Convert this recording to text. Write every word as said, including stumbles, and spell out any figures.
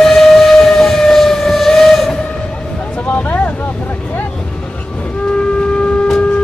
Co máme za trakce?